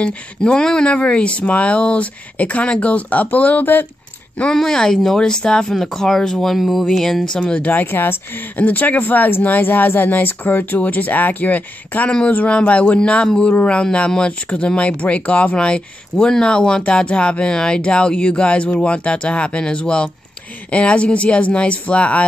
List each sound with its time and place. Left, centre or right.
0.0 s speech: centre; by 3.8 s left
4.5 s speech: centre
7.7 s speech: left